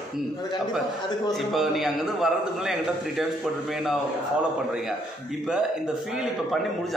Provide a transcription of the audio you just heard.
அது கண்டிப்பாக அதுக்கோசரம். இப்போ நீங்கள் அங்கேருந்து வர்றதுக்குள்ளே என்கிட்ட 3 டைம்ஸ் போட்டிருப்பீங்க, நான் ஃபாலோ பண்ணுறீங்க. இப்போ இந்த ஃபீல் இப்போ பண்ணி முடிஞ்சு.